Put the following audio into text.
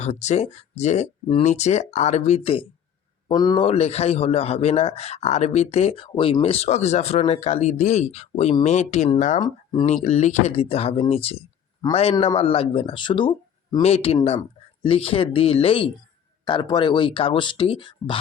হচ্ছে যে নিচে আরবিতে, অন্য লেখাই হলে হবে না, আরবিতে ওই মেসওয়াক জাফরানের কালি দিয়েই ওই মেয়েটির নাম লিখে দিতে হবে নিচে। মায়ের নাম আর লাগবে না, শুধু মেয়েটির নাম লিখে দিলেই তারপরে ওই কাগজটি।